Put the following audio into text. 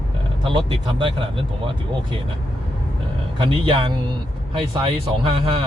ถ้ารถติดทำได้ขนาดนั้นผมว่าถือว่าโอเคนะ คันนี้ยางให้ไซส์255